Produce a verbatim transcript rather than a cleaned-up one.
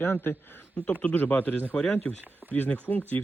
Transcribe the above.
Варіанти. Ну, тобто дуже багато різних варіантів, різних функцій.